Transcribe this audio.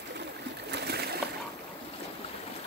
(no speech)